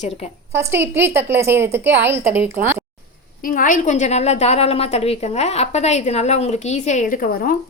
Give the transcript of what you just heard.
வச்சுருக்கேன். ஃபஸ்ட்டு இட்லி தட்டில் செய்கிறதுக்கு ஆயில் தடவிக்கலாம். நீங்கள் ஆயில் கொஞ்சம் நல்லா தாராளமாக தடவிக்கோங்க. அப்போ தான் இது நல்லா உங்களுக்கு ஈஸியாக எடுக்க வரும்.